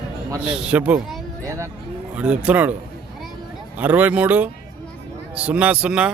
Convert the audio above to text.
చెప్పు. వాడు చెప్తున్నాడు 63 00.